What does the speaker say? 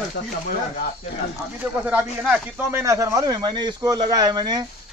अभी देखो सर, अभी है ना, कितना महीना है सर मालूम है? मैंने इसको लगाया है, मैंने।